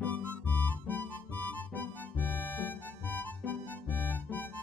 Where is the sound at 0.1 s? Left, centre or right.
Left.